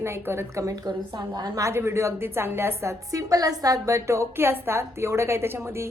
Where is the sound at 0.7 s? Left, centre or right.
Right.